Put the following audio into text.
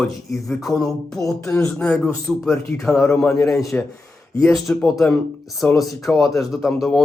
I wykonał potężnego super kicka na Romanie Reignsie. Jeszcze potem Solo Sikoa też tam dołączył.